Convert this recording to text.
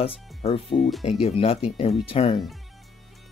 Her food and give nothing in return.